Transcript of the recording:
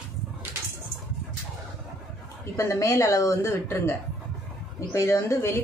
இப்போ இந்த மேல் அளவு வந்து விட்டுருங்க. இப்போ இதை வந்து வெளி